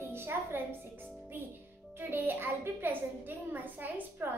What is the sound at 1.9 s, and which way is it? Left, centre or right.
A woman's voice, right.